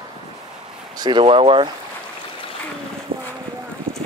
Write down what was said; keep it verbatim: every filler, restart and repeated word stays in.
See the Wawa?